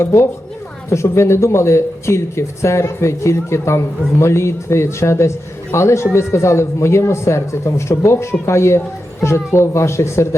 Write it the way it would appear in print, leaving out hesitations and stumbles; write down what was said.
Бог, то щоб ви не думали тільки в церкві, тільки там в молитві, ще десь, але щоб ви сказали: в моєму серці, тому що Бог шукає житло в ваших сердечах.